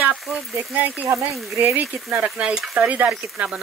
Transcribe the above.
आपको देखना है कि हमें ग्रेवी कितना रखना है, तरीदार कितना बना।